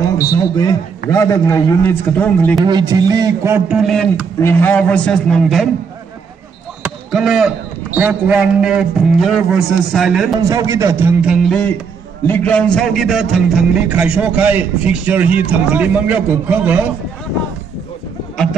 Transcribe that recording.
Kasāhaoke, rāda khalei units katongali, hiwui thili court 2 li Riha versus Nongdam. Kala court 1 li Phungyar versus Silent. Sāhaokida thangthangli, league round sāhaokida thangthangli khaishok kahai fixture hi thangkhali mangareokupkhava. Atam